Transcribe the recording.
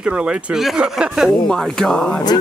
Can relate to. Yeah. Oh my God.